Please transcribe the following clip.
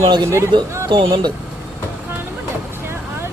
മുളകിന്റെ ഒരു ഇത് തോന്നുന്നുണ്ട്. കാണുമ്പോണ്ട്, പക്ഷെ ആ.